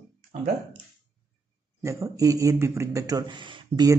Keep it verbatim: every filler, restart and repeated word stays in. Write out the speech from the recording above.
আমরা দেখো এ এর বিপরীত ভেক্টর বি এর।